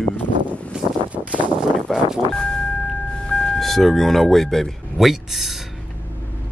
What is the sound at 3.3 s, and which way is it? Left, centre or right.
Vehicle, centre.